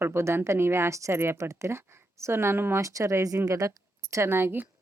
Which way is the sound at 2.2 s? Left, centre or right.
Right.